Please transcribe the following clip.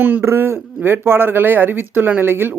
3 வேட்பாளர்களை அறிவித்துள்ள நிலையில்.